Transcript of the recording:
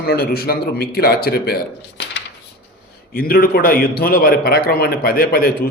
ఋషులందరూ మిక్కిలి ఆశ్చర్యపోయారు. ఇంద్రుడు కూడా యుద్ధంలో వారి పరాక్రమాన్ని పదే పదే.